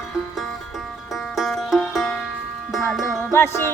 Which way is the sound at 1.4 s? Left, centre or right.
Centre.